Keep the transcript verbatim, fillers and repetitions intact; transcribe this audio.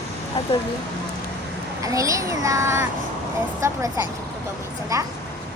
А тобі? Ангеліні на е, сто відсотків подобається, так?